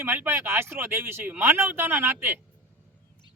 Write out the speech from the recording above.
માલપા એક આશરો દેવી છે માનવતાના નાતે.